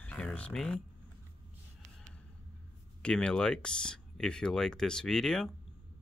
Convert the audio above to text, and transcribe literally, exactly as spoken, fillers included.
Here's me. Give me likes if you like this video.